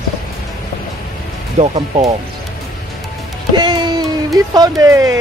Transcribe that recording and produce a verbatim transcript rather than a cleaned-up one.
Dok Kampong. Yay! We found it!